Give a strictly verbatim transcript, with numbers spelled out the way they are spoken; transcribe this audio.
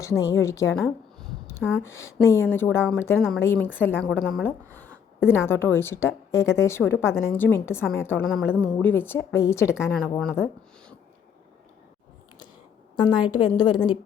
നെയ്യ് ഒഴിക്കുകയാണ്. ആ നെയ്യൊന്ന് ചൂടാകുമ്പോഴത്തേനും നമ്മുടെ ഈ മിക്സ് എല്ലാം കൂടെ നമ്മൾ ഇതിനകത്തോട്ട് ഒഴിച്ചിട്ട് ഏകദേശം ഒരു പതിനഞ്ച് മിനിറ്റ് സമയത്തോളം നമ്മളിത് മൂടി വെച്ച് വേവിച്ചെടുക്കാനാണ് പോണത്. നന്നായിട്ട് വെന്ത് വരുന്നുണ്ട്.